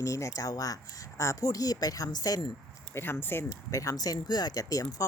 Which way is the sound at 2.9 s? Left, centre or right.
Left.